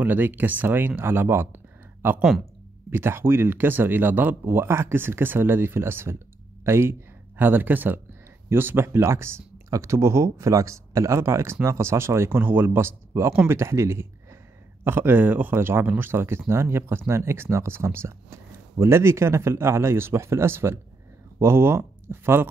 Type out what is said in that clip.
لدي كسرين على بعض، أقوم بتحويل الكسر إلى ضرب وأعكس الكسر الذي في الأسفل، أي هذا الكسر يصبح بالعكس، أكتبه في العكس، 4 x ناقص 10 يكون هو البسط، وأقوم بتحليله. أخرج عامل مشترك 2، يبقى 2 x ناقص 5، والذي كان في الأعلى يصبح في الأسفل، وهو فرق.